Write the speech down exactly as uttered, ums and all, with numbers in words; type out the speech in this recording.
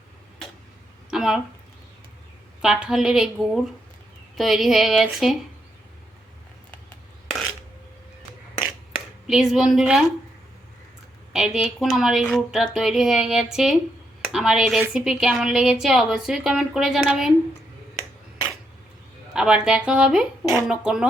আমার কাঁঠালের এই গুড় তৈরি হয়ে গেছে। প্লিজ বন্ধুরা, এই দেখুন আমার এই গুড়টা তৈরি হয়ে গেছে। আমার এই রেসিপি কেমন লেগেছে অবশ্যই কমেন্ট করে জানাবেন। আবার দেখা হবে অন্য কোনো।